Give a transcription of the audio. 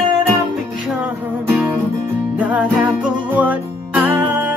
I've become, not half of what I